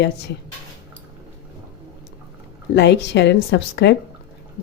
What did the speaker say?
আছে। Like, share and subscribe.